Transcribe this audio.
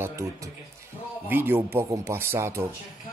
A tutti. Video un po' compassato.